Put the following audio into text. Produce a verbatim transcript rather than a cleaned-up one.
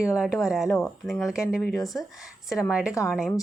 വീഡിയോകളായിട്ട് വരാമല്ലോ. നിങ്ങൾക്ക് എന്റെ വീഡിയോസ് സ്ഥിരമായിട്ട് കാണുകയും.